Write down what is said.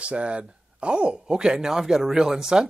Said, oh, okay, now I've got a real incentive.